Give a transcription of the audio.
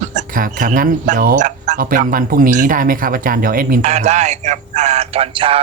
ครับครับงั้นเดี๋ยวเอาเป็นวันพรุ่งนี้ได้ไหมครับอาจารย์เดี๋ยวแอดมินโทรหา ได้ครับตอนเช้า